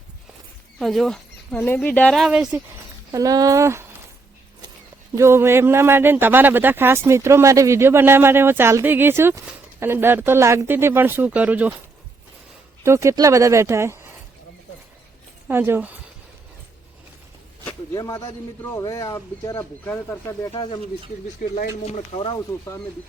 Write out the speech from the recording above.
જો મને બી ડર આવે છે અને જો એમના માટે ને તમારા બધા ખાસ મિત્રો માટે વિડીયો બનાવવા માટે હું ચાલતી ગઈ છું અને ડર તો લાગતી હતી, પણ શું કરું? જો તો કેટલા બધા બેઠા હે. હા, જો. તો જય માતાજી મિત્રો, હવે આ બિચારા ભૂખા તરસા બેઠા છે. હું બિસ્કિટ બિસ્કિટ લાવીને હું હમણાં ખવડાવું છું. સામે.